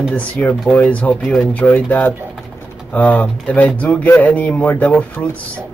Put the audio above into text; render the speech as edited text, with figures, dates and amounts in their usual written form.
This here, boys. Hope you enjoyed that. If I do get any more devil fruits,